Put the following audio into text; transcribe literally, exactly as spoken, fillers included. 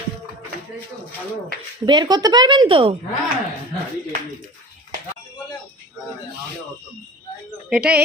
বের করতে পারবেন তো? এটা।